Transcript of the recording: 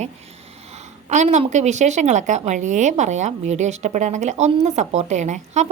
അങ്ങനെ നമുക്ക് വിശേഷങ്ങളൊക്കെ വഴിയേ പറയാം. വീഡിയോ ഇഷ്ടപ്പെടുകയാണെങ്കിൽ ഒന്ന് സപ്പോർട്ട് ചെയ്യണേ. അപ്പോൾ.